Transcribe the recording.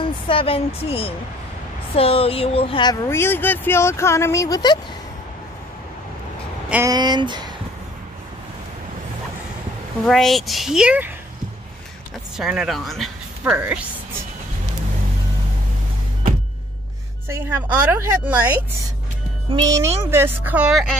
17. So you will have really good fuel economy with it. And right here, let's turn it on first. So you have auto headlights, meaning this car